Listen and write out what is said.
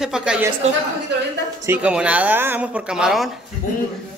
Para acá y esto. Sí, como nada, vamos por camarón.